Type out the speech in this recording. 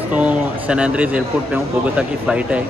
तो San Andres airport पे हूँ, बोगोता की फ़्लाइट है।